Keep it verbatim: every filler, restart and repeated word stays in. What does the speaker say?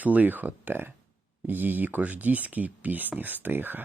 Лихо те в її кождійській пісні стиха.